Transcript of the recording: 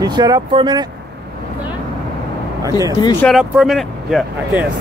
Can you shut up for a minute? Can you shut up for a minute? Yeah. I can't.